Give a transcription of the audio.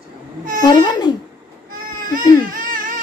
ଧରିବନି।